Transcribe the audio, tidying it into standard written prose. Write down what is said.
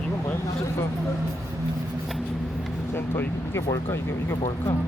이건 뭐야? 지프 센터. 이게 뭘까? 이게 뭘까?